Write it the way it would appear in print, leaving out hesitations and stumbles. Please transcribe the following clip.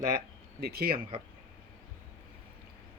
และลิเธียมครับ